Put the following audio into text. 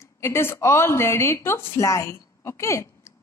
It is all ready to fly. Okay.